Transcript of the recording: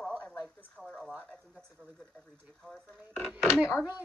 Overall, I like this color a lot. I think that's a really good everyday color for me. And they are really